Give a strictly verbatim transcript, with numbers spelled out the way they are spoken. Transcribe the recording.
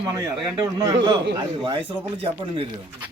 మనం అరగంట ఉంటున్నాం ఇంట్లో. అది వాయిస్ రూపంలో చెప్పండి మీరు.